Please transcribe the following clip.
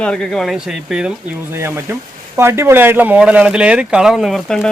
ആർക്കൊക്കെ വേണമെങ്കിൽ ഷേപ്പ് ചെയ്തും യൂസ് ചെയ്യാൻ പറ്റും. അപ്പോൾ അടിപൊളിയായിട്ടുള്ള മോഡലാണ്. ഇതിൽ ഏത് കളർ നിവർത്തേണ്ടത്?